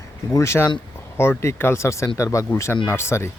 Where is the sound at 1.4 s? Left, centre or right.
Left.